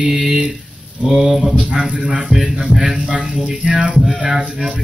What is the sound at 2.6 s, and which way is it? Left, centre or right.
Speech, right.